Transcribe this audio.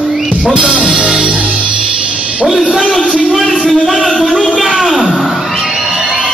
Otra. ¿Dónde están los chingones que le van a Toluca?